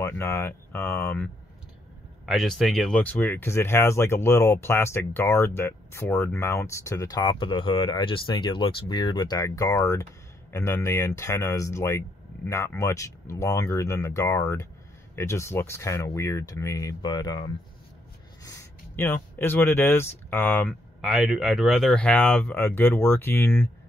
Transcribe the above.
Whatnot. I just think it looks weird because it has like a little plastic guard that Ford mounts to the top of the hood. I just think it looks weird with that guard, and then the antenna is like not much longer than the guard. It just looks kind of weird to me, but you know, is what it is. I'd rather have a good working